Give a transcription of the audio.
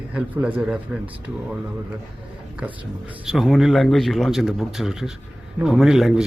Helpful as a reference to all our customers. So how many language you launch in the book, sir? No. How many languages?